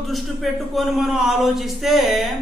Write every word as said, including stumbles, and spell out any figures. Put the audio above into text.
దృష్టి పెట్టుకొని మనం ఆలోచిస్తే.